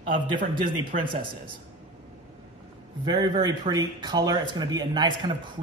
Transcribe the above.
of different Disney princesses. Very, very pretty color. It's gonna be a nice kind of